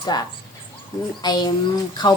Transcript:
ก็ไอ้เขา